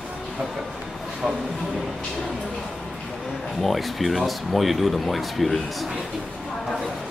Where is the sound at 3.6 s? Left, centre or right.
Centre.